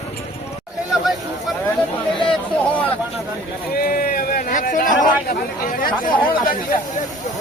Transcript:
116, 116.